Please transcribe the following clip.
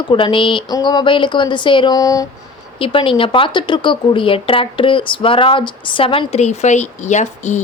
உடனே உங்கள் மொபைலுக்கு வந்து சேரும். இப்போ நீங்கள் பார்த்துட்ருக்கக்கூடிய tractor Swaraj 735 FE.